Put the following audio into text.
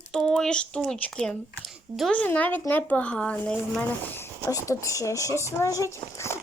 Тої штучки. Дуже навіть непоганий. В мене ось тут ще щось лежить.